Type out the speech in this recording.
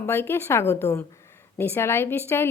সবাইকে স্বাগতম। নিশা লাইফস্টাইল।